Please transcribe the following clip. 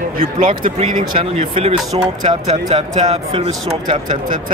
You block the breathing channel, you fill it with Zorb, tap, tap, tap, tap, fill with Zorb, tap, tap, tap, tap.